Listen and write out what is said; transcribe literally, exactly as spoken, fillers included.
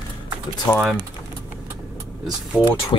The time is four twenty.